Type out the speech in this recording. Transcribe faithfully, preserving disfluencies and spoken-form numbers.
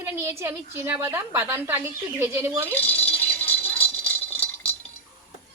এখানে নিয়েছি আমি চীনা বাদাম। বাদামটা আগে একটু ভেজে নেবো আমি।